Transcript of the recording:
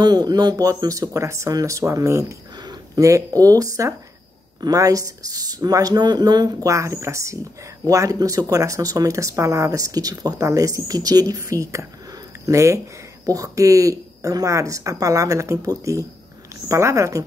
Não bote no seu coração, na sua mente, né? Ouça, mas não guarde para si. Guarde no seu coração somente as palavras que te fortalecem, que te edificam, né? Porque, amados, a palavra ela tem poder. A palavra ela tem